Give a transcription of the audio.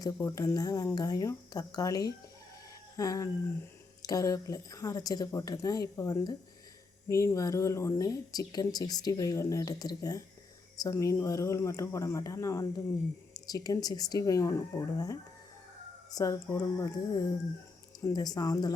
இது போட்டிருந்தேன். வெங்காயம், தக்காளி, கருவேப்பிலை அரைச்சது போட்டிருக்கேன். இப்போ வந்து மீன் வறுவல் ஒன்று, சிக்கன் 65 ஒன்று எடுத்திருக்கேன். ஸோ மீன் வறுவல் மட்டும் போட மாட்டேன், நான் வந்து சிக்கன் 65 ஒன்று போடுவேன். ஸோ அது போடும்போது அந்த சாந்தெல்லாம்.